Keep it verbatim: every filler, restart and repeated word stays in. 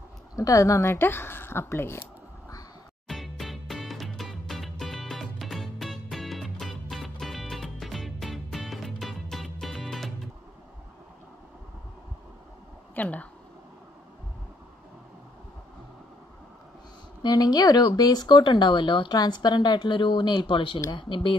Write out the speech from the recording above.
എന്നിട്ട് അത് നന്നായിട്ട് അപ്ലൈ ചെയ്യാം. കണ്ടോ? വേണമെങ്കിൽ ഒരു ബേസ് കോട്ട് ഉണ്ടാവുമല്ലോ, ട്രാൻസ്പെറന്റ് ആയിട്ടുള്ളൊരു നെയിൽ പോളിഷ് ഇല്ലേ, ബേസ്.